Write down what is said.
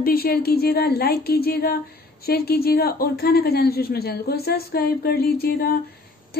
भी शेयर कीजिएगा, लाइक कीजिएगा, शेयर कीजिएगा और खाना खजाना सुषमा चैनल को सब्सक्राइब कर लीजिएगा।